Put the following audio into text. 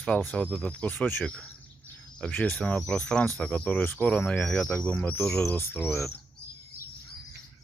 Остался вот этот кусочек общественного пространства, который скоро, я так думаю, тоже застроят.